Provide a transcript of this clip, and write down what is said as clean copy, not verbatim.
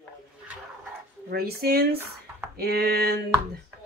Raisins and